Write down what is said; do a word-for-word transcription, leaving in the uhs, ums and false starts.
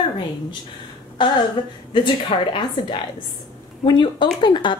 Range of the Jacquard acid dyes. When you open up